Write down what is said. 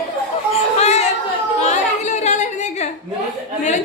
ആരെങ്കിലും ഒരാൾ എഴുന്നേക്ക്.